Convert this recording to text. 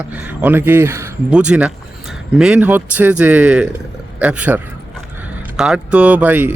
অনেকেই বুঝি না। মেইন হচ্ছে যে অ্যাপসার কার্ড তো ভাই।